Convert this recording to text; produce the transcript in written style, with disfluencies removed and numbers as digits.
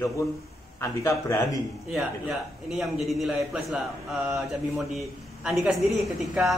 Pun Andika berani. Iya, gitu. Ya, ini yang menjadi nilai plus lah Cak Bimo di Andika sendiri ketika